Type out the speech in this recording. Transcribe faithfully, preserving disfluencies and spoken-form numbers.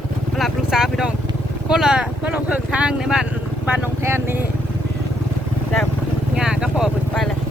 มารับลูกสาวพี่น้องคนละคนละเพิ่งทางในบ้านบ้านน้องแทนนี่ แต่งาก็พอเพิ่นไปเลย